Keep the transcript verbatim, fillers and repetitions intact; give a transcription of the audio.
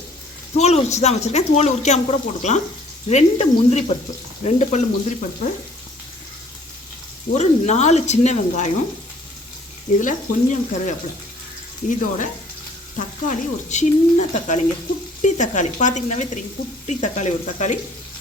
தோல் உரித்து தான் வச்சுருக்கேன், தோல் உரிக்காமல் கூட போட்டுக்கலாம். ரெண்டு முந்திரி பருப்பு, ரெண்டு பல்லு முந்திரி பருப்பு, ஒரு நாலு சின்ன வெங்காயம், இதில் கொஞ்சம் கருவேப்பிலை, இதோட தக்காளி ஒரு சின்ன தக்காளிங்க, குட்டி தக்காளி, பார்த்தீங்கன்னாவே தெரியும், குட்டி தக்காளி ஒரு தக்காளி.